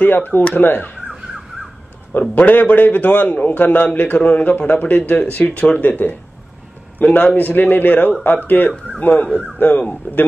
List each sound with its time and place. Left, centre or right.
0.0 s speech: left
2.1 s speech: left
5.9 s speech: left